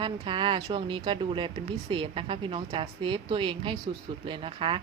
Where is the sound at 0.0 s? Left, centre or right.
Centre.